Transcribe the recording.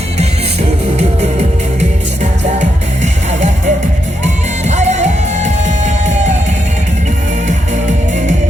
술을 찾아가야 해. 가야 해.